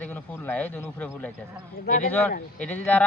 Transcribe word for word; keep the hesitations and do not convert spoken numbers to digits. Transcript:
কোনো ফুল নাই, ওই উপরে ফুল আইতেছে। এটি যখন এটি যদি আর।